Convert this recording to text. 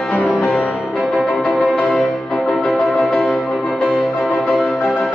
(no speech)